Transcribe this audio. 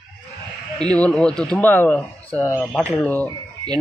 ಇಲ್ಲಿ ತುಂಬ ಬಾಟ್ಲುಗಳು.